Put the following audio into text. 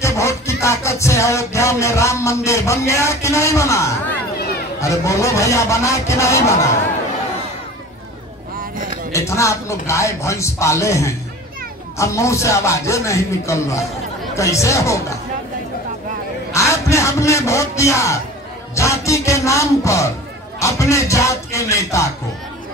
के वोट की ताकत से अयोध्या में राम मंदिर बन गया कि नहीं बना? अरे बोलो भैया, बना कि नहीं बना? इतना आप लोग गाय भैंस पाले हैं, हम मुंह से आवाजें नहीं निकल रहा, कैसे होगा? आपने हमने वोट दिया जाति के नाम पर अपने जात के नेता को।